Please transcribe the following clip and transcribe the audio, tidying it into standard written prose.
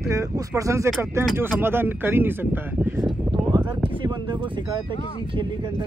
उस पर्सन से करते हैं जो समाधान कर ही नहीं सकता है। तो अगर किसी बंदे को शिकायत है किसी खेली के अंदर।